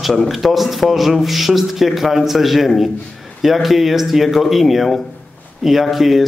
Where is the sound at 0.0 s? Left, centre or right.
Centre.